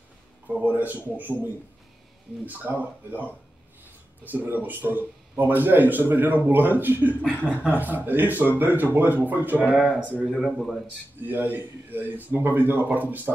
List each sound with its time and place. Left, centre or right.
0.6 s speech: right
10.2 s speech: centre
11.1 s speech: right